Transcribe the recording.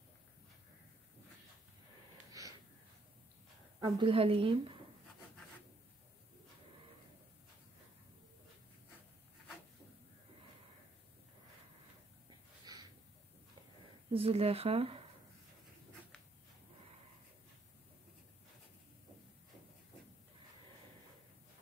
Abdul Haleem. Zulekha.